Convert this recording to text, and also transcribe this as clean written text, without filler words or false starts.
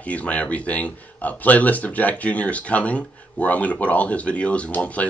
He's my everything. Playlist of Jack Jr. is coming, where I'm going to put all his videos in one playlist.